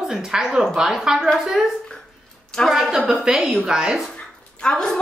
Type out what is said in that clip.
In tight little bodycon dresses. We're at the buffet, you guys. I was